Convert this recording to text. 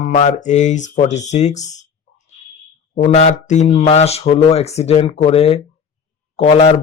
আম্মার এইজ 46। ওনার 3 মাস হলো অ্যাক্সিডেন্ট করে কলার।